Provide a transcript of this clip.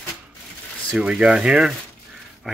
Let's see what we got here. I